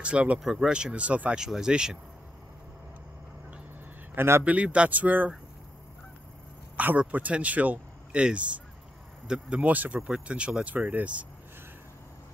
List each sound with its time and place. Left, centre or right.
0.0 s speech: centre
1.4 s speech: centre
4.1 s a man's voice: right
4.5 s speech: centre
7.0 s speech: right
9.7 s speech: right
9.9 s speech: centre